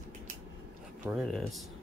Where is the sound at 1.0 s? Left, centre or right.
Centre.